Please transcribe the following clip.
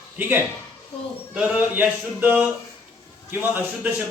ठीक आहे? हो. तर या शुद्ध किंवा अशुद्ध शब्द.